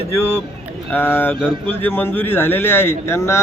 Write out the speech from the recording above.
जो घरकुल जे मंजुरी झालेले आहे त्यांना.